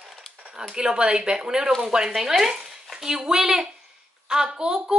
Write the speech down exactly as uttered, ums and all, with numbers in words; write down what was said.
Aquí lo podéis ver, un euro con cuarenta y nueve y huele a coco.